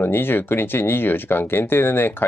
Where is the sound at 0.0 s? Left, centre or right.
Left.